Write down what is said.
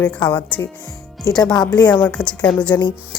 খাওয়াচ্ছি। এটা ভাবলেই আমার কাছে কেন জানি।